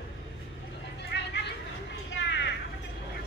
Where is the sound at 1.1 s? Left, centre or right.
Left.